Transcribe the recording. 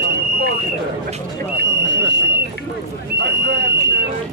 W Polsce. Także.